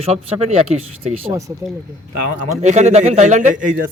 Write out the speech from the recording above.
সব সাপেরই একই চিকিৎসা। ও আচ্ছা, তাই নাকি? এখানে দেখেন থাইল্যান্ডে। এই।